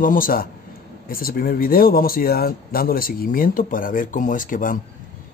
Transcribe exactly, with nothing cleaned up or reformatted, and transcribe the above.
Vamos a, este es el primer video, vamos a ir dándole seguimiento para ver cómo es que van.